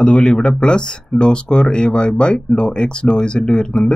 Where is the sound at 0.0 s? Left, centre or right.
Centre.